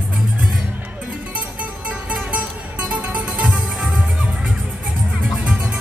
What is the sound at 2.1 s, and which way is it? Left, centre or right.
Music, right.